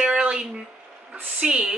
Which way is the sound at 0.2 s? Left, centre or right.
Right.